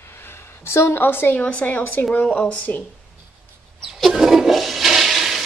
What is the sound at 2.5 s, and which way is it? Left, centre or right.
Speech, left.